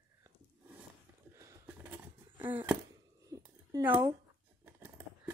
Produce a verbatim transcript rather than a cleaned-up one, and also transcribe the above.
Uh, no.